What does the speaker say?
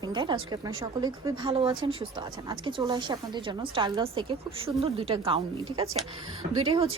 Guide. আজকে আপনারা সকলেই খুবই ভালো আছেন, সুস্থ আছেন। আজকে চলে আসি আপনাদের জন্য স্টাইল গার্লস থেকে খুব সুন্দর দুইটা গাউন নিয়ে, ঠিক আছে? দুইটাই হচ্ছে।